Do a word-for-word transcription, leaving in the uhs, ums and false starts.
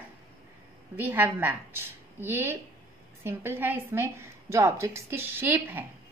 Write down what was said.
We have match. ये simple है, इसमें जो ऑब्जेक्ट्स की शेप है।